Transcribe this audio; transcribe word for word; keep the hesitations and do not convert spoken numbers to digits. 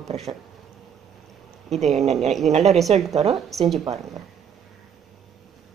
Pressure. இது என்ன, இது நல்ல ரிசல்ட் தரும், செஞ்சு பாருங்கள்.